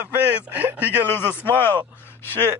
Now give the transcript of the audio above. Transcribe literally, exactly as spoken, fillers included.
Face. He can lose a smile. Shit.